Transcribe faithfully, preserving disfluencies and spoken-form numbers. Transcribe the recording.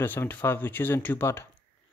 seventy-five, which isn't too bad.